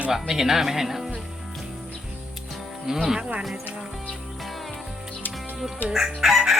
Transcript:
ว่าไม่เห็นหน้าไม่เห็นหน้า ของผักหวานนะเจ้า พูดปื๊ด